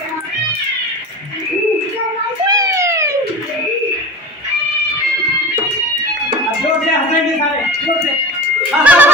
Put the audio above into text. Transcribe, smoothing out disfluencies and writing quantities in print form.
अब जोर से हंसेंगे सारे, जोर से।